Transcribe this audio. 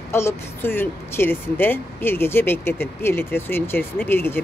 Alıp suyun içerisinde bir gece bekletin. 1 litre suyun içerisinde bir gece.